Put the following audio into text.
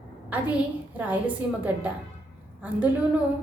అది రాయలసీమ గడ్డ. అందులోనూ.